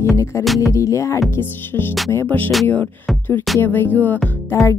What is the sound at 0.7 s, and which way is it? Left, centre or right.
Music, left.